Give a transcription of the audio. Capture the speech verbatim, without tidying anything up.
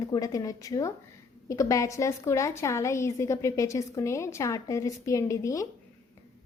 కూడా తినొచ్చు. ఇక బ్యాచిలర్స్ కూడా చాలా ఈజీగా ప్రిపేర్ చేసుకునే చాట్ రెసిపీ అండి ఇది.